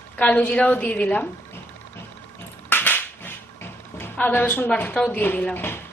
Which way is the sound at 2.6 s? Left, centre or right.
Left.